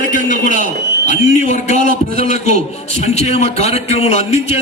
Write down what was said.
ఏకంగా కూడా అన్ని వర్గాల ప్రజలకు సంక్షేమ కార్యక్రమాలు అందించే.